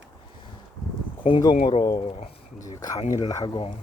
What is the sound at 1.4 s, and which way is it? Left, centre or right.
Speech, left.